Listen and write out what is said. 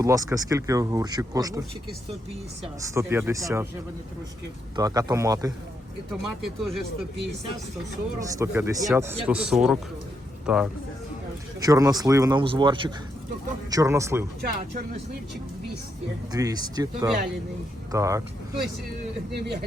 Будь ласка, скільки огурчик коштує? Огурчики 150. 150. Це вже вони трошки. Так, а томати? І томати теж 150, 140. 150, 140. Так. Чорнослив на узварчик. Хто? Чорнослив. Чорносливчик 200. То 200, так. вялений. Так. Тобто не вялений.